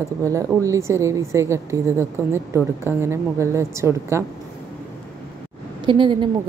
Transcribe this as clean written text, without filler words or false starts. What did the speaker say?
അതുപോലെ ഉള്ളി ചെറിയ പീസായി കട്ട് ചെയ്തതൊക്കെ ഒന്ന് ഇട്ട് കൊടുക്കുക. അങ്ങനെ മുകളിൽ വെച്ച് കൊടുക്കാം. പിന്നെ ഇതിന്റെ മുകളിൽ.